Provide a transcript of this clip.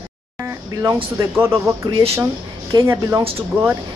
Belongs to the God of all creation. Kenya belongs to God.